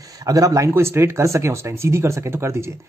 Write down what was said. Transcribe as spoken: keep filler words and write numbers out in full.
अगर आप लाइन को स्ट्रेट कर सकें उस टाइम, सीधी कर सकें तो कर दीजिए।